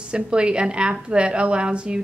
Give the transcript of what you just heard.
Simply an app that allows you